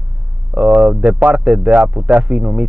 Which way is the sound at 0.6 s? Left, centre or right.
Right.